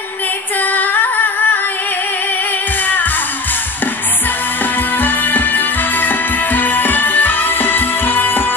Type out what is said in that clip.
ในใจ